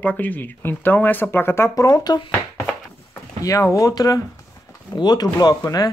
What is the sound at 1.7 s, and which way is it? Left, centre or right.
Speech, left.